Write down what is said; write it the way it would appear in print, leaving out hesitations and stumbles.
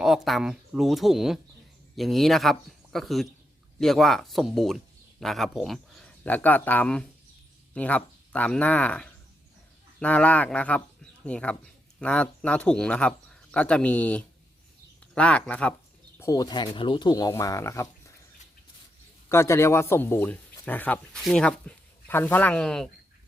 ออกตามรูถุง อย่างนี้นะครับ ก็คือเรียกว่าสมบูรณ์นะครับผมแล้วก็ตาม นี่ครับตามหน้า รากนะครับนี่ครับหน้าถุงนะครับ ก็จะมี รากนะครับโผล่แทงทะลุถุงออกมานะครับ ก็จะเรียกว่าสมบูรณ์นะครับ นี่ครับพันธุ์ฝรั่ง